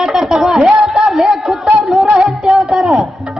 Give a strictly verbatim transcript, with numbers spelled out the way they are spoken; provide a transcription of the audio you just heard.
ಹೇಳ್ತಾರ ತಗೋ. ಹೇಳ್ತಾರ ಲೇ, ಕುತ್ತಾರ ನೂರ ಎಂಟು ಹೇಳ್ತಾರ.